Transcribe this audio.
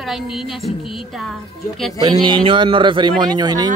Pero hay niñas chiquitas. Que Pues niños, nos referimos a niños y niñas.